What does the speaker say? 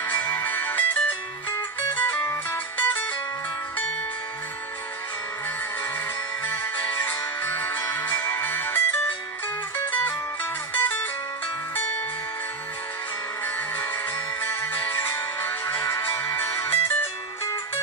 (no speech)